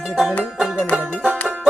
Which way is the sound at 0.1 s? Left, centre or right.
Centre.